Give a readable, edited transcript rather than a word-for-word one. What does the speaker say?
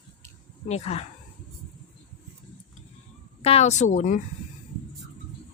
นี่ค่ะ 90